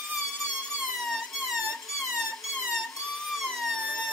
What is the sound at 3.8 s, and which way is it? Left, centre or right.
Emergency vehicle, centre.